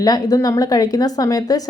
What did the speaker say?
ഇതും നമ്മൾ കഴിക്കുന്ന സമയത്ത്.